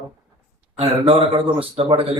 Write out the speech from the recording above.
ఆయన రెండవ రాకడకు మనం సిద్ధపాటు కలిగి.